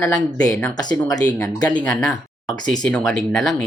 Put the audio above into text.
Na lang din ng kasinungalingan, galingan na. Magsisinungaling na lang eh.